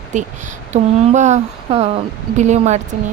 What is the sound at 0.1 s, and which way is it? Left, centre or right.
Speech, right.